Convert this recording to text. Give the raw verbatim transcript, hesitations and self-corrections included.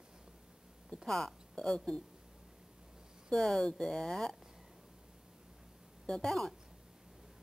the tops, the openings, so that they'll balance.